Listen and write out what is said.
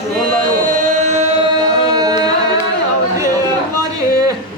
આવજે મારી.